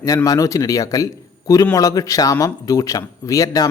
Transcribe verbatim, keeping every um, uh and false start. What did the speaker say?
ഞാൻ മനോജ് നെടിയാക്കൽ. കുരുമുളക് ക്ഷാമം രൂക്ഷം. വിയറ്റ്നാം.